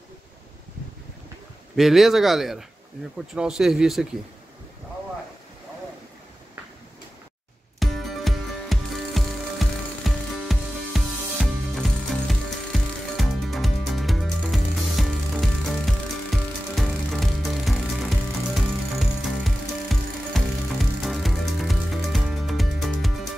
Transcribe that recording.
Beleza, galera? A gente vai continuar o serviço aqui.